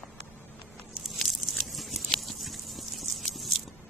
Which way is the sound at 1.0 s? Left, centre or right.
Centre.